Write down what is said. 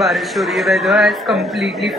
बारिश हो रही है, weather has completely.